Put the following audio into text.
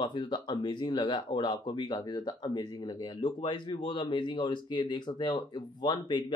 काफ़ी ज़्यादा अमेजिंग लगा और आपको भी काफ़ी ज़्यादा अमेजिंग लगेगा। लुक वाइज भी बहुत अमेजिंग और इसके देख सकते हैं वन पेज पे।